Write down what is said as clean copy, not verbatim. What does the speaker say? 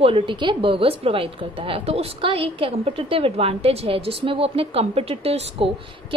Quality के burgers provide करता है। तो उसका एक कॉम्पिटिटिव एडवांटेज है जिसमें वो अपने कॉम्पिटिटर्स को